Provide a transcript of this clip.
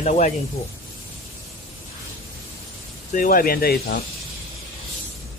的外径处，最外边这一层。